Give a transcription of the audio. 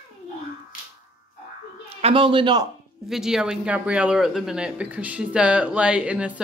I'm only not videoing Gabriella at the minute because she's late in her